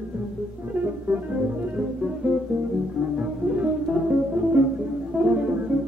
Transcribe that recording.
(no speech)